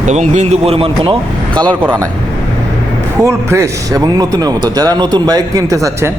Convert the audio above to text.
এবং বিন্দু পরিমাণ কোনো কালার করা নাই, ফুল ফ্রেশ এবং নতুনের মতো। যারা নতুন বাইক কিনতে চাচ্ছেন।